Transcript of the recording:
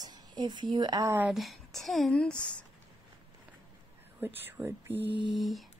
If you add tens, which would be